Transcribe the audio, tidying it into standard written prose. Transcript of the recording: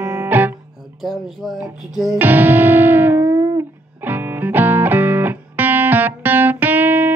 How down his life today.